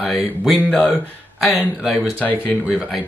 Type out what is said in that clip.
a window, and they was taken with a